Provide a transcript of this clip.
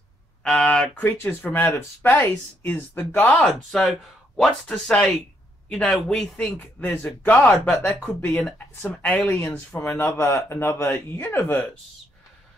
creatures from out of space is the God. So what's to say, you know, we think there's a God, but that could be some aliens from another universe.